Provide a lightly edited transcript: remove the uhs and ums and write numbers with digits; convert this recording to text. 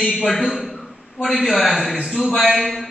Equal to, what will be your answer? It is 2 by